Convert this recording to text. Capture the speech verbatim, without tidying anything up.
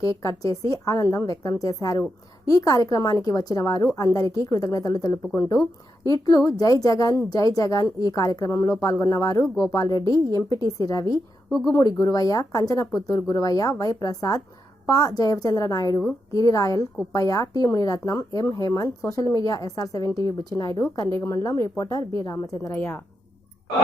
Cake cut చేసి ఆనందం వ్యక్తం చేశారు. ఈ కార్యక్రమానికి వచ్చిన వారు అందరికీ కృతజ్ఞతలు తెలుపుకుంటూ ఇట్లు జై జగన్, జై జగన్. ఈ కార్యక్రమంలో పాల్గొన్నవారు Gopal Reddy, MPTC Ravi, ఉగ్గుముడి Guruvaiah, కంచనపుత్తూరు Guruvaiah, why Prasad, పా Jayachandra Naidu, గిరిరాయల్ Kuppaiah, T Muniratnam, M Hemanth, social media S R seven T V Buchinaidu, Kandriga మండలం రిపోర్టర్ బి రామచంద్రయ్య.